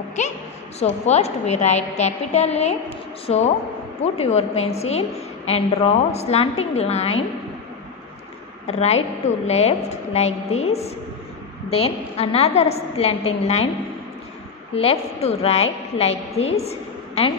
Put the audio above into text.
Okay, so first we write capital A. So put your pencil and draw slanting line right to left like this. Then another slanting line left to right like this, and